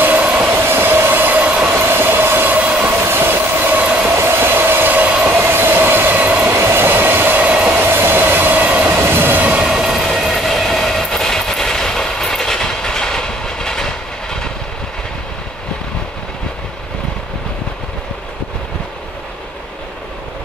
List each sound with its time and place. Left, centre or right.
0.0 s train: right
0.5 s train: right
1.7 s train: right
2.6 s train: right
3.0 s train: right
3.8 s train: right
4.1 s train: right
5.4 s train: right
6.4 s train: right
8.9 s train: right
9.5 s train: centre